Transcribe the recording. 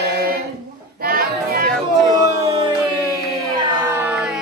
Tanti auguri.